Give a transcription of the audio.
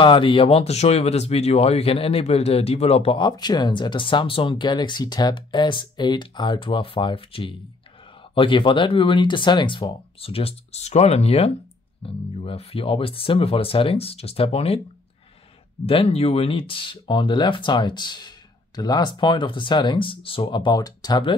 Everybody, I want to show you with this video how you can enable the developer options at the Samsung Galaxy Tab S8 Ultra 5G. Okay, for that we will need the settings form. So just scroll in here, and you have here always the symbol for the settings, just tap on it. Then you will need on the left side the last point of the settings, so about tablet.